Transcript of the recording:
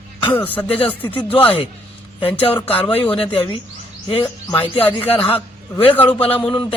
सध्याच्या स्थितीत जो आहे यांच्यावर कारवाई होण्यात यावी. हे माहिती अधिकार हा वेळ काढूपणा म्हणून.